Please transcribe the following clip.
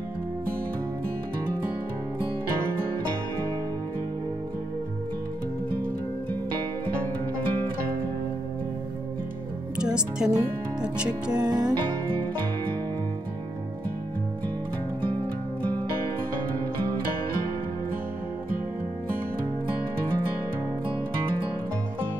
Just turning the chicken.